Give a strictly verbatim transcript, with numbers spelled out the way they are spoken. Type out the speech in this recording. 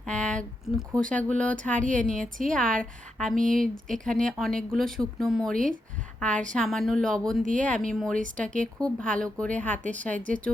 খোসাগুলো ছাড়িয়ে নিয়েছি। আর আমি এখানে অনেকগুলো শুকনো মরিচ আর সামান্য লবণ দিয়ে আমি মরিচটাকে খুব ভালো করে হাতের সাহায্যে।